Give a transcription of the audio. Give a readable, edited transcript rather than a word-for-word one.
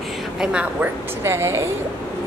I'm at work today.